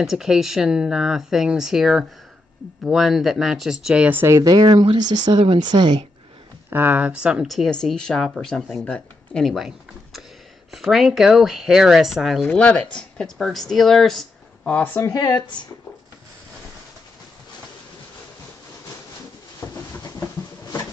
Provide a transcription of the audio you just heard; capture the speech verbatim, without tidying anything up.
Authentication uh, things here. One that matches J S A there. And what does this other one say? Uh, something T S E shop or something. But anyway. Franco Harris. I love it. Pittsburgh Steelers. Awesome hit.